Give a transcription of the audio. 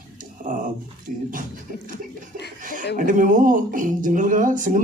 అంటే మేము జనరల్గా సినిమా.